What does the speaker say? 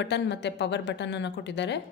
Button ಮತ್ತೆ power button ಅನ್ನು ಕೊಟ್ಟಿದ್ದಾರೆ.